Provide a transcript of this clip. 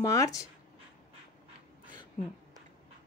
March.